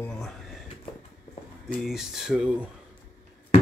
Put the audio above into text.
These two.